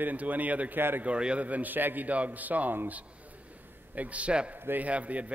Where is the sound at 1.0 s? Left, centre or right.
Right.